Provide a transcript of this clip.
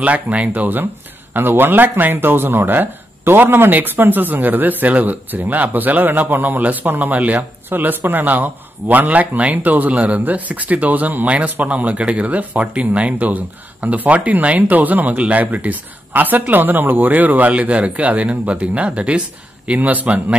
1,09,000. அந்த 1,09,000ஓட டோர்னமெண்ட் எக்ஸ்பென்சஸ்ங்கிறது செலவு, சரிங்களா? அப்ப செலவு என்ன பண்ணோம், லெஸ் பண்ணணுமா இல்லையா? ஸோ லெஸ் பண்ண என்ன ஆகும், 1,09,000ல இருந்து 60,000 மைனஸ் பண்ண நம்மளுக்கு கிடைக்கிறது 49,000. அந்த 49,000 நமக்கு லைபிலிட்டிஸ். அசெட்ல வந்து நம்மளுக்கு ஒரே ஒரு வேல்யூ தான் இருக்கு. அது என்னன்னு பாத்தீங்கன்னா that is investment.